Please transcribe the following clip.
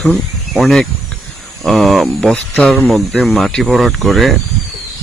অনেক বস্তার মধ্যে মাটি ভরাট করে।